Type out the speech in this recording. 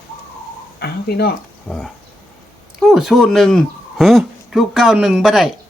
อ้าวพี่น้อง โอ้ สู้หนึ่ง ฮะ สู้ 91 บ่ได้